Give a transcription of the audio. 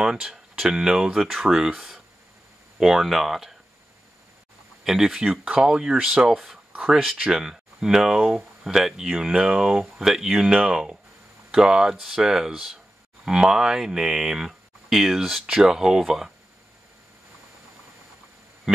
Want to know the truth or not. And if you call yourself Christian, know that you know that you know. God says, my name is Jehovah.